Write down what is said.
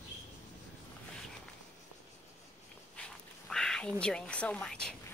Enjoying so much.